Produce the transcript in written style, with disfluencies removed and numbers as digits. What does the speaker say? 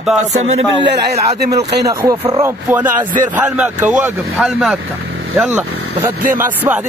قسما بالله العلي العظيم لقينا خويا في ال rond-point ناعس داير بحال ماكا، واقف بحال ماكا. يلا الغد ليه مع الصباح.